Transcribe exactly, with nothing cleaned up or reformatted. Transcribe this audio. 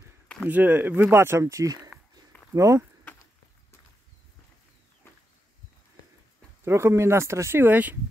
Że wybaczam ci. No. Trochę mnie nastraszyłeś.